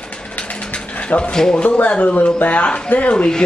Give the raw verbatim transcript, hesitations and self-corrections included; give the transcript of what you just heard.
Now pull the lever a little back. There we go.